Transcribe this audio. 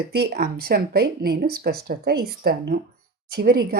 ప్రతి అంశంపై నేను స్పష్టత ఇస్తాను. చివరిగా.